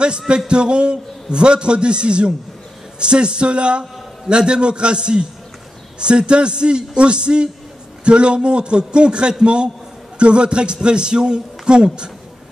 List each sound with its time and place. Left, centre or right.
0.5 s a man's voice: right